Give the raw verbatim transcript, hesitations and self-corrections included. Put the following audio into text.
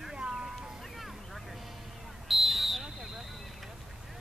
I like that record.